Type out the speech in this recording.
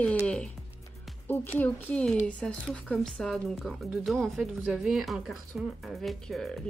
Ok, ça s'ouvre comme ça. Donc dedans, en fait, vous avez un carton avec